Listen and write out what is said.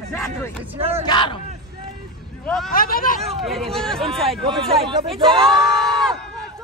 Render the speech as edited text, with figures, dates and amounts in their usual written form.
Exactly. It's yours. Got him. Inside, inside, inside.